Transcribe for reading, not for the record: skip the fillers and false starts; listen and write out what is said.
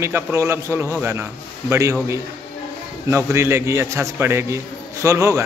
का problem solve होगा ना, बड़ी होगी, नौकरी लेगी, अच्छा से पढ़ेगी, सोल्व होगा।